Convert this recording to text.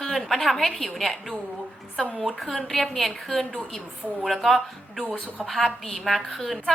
ขึ้น มันทำให้ผิวเนี่ยดู smooth ขึ้นเรียบเนียนขึ้น ดูอิ่มฟู แล้วก็ดูสุขภาพดีมากขึ้น